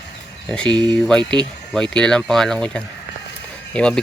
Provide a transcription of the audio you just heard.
Yung si Whitey. Whitey lang pangalan ko dyan. Yung.